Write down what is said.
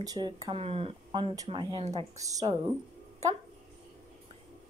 To come onto my hand like so. Come.